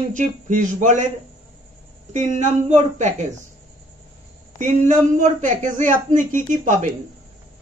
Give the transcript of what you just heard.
ইঞ্চি ফিশবলের 3 নম্বর package. 3 নম্বর প্যাকেজে আপনি কি কি পাবেন?